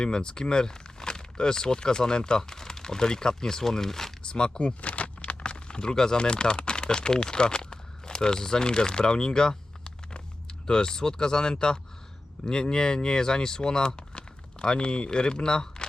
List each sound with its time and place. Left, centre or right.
0.0 s speech: left
4.3 s speech: left
4.8 s a sound: left
10.7 s speech: left